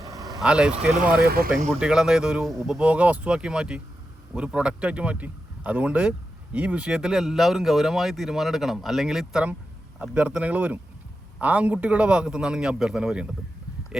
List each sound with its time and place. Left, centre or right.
0.0 s vehicle: right
0.3 s speech: centre
2.7 s speech: centre
10.0 s speech: centre